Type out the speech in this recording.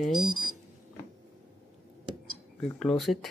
Okay, we'll close it.